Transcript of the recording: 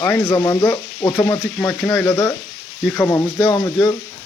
Aynı zamanda otomatik makinayla da yıkamamız devam ediyor.